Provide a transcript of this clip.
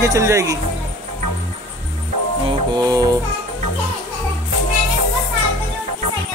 चल जाएगी। ओहो।